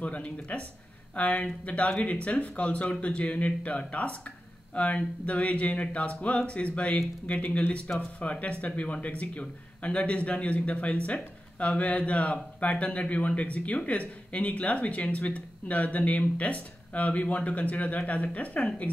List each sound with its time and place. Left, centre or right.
0.0 s speech: left